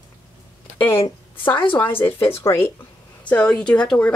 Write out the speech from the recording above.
And size-wise, it fits great. So you do have to worry about